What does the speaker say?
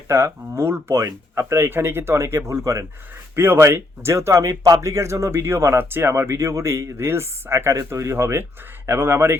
একটা মূল পয়েন্ট। আপনারা এখানে কিন্তু অনেকে ভুল করেন। প্রিয় ভাই, যেহেতু আমি পাবলিকের জন্য ভিডিও বানাচ্ছি, আমার ভিডিওগুলি রিলস আকারে তৈরি হবে এবং আমার।